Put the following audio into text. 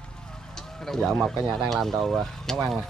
Vợ Mộc cả nhà đang làm đồ nấu ăn nè.